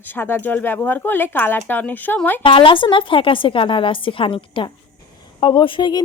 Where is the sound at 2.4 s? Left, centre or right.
Left.